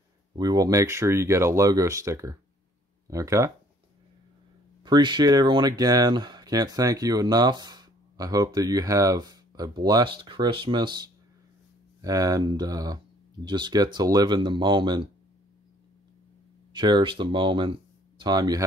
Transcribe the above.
We will make sure you get a logo sticker. Okay? Appreciate everyone again. Can't thank you enough. I hope that you have a blessed Christmas and just get to live in the moment. Cherish the moment, time you have.